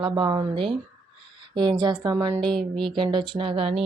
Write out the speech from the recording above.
బాగుంది. ఏం చేస్తామండి, వీకెండ్ వచ్చినా కానీ.